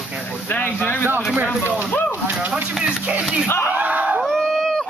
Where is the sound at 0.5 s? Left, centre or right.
Left.